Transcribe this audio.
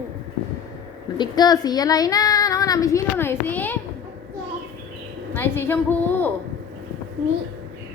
สติ๊กเกอร์สีอะไรนะน้องอนามไปชี้ดูหน่อยสิ ไหนสีชมพู นี่